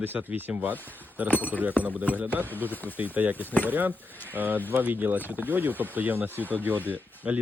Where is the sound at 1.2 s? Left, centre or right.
Left.